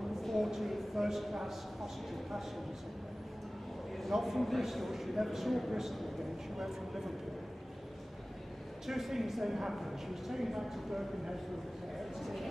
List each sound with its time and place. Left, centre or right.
0.2 s a woman's voice: centre
4.0 s a woman's voice: centre
8.8 s a woman's voice: centre